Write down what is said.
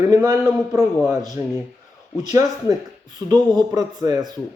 Кримінальному провадженні учасник судового процесу.